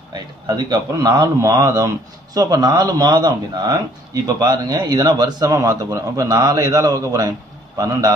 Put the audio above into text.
Right. அதுக்கப்புறம் 4 மாதம். So அப்போ 4 மாதம் அப்படின்னா இப்போ பாருங்க, இதை நான் வருஷமாக மாற்ற போகிறேன். அப்போ 4 எதால் வைக்க போகிறேன்? 12.